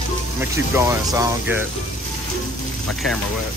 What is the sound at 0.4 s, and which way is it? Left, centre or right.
Speech, centre.